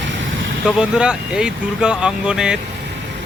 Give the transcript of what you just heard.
তো বন্ধুরা, এই দুর্গা অঙ্গনের